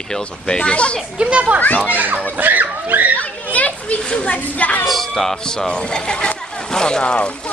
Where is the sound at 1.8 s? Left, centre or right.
Right.